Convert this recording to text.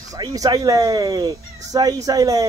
細細力，細細力。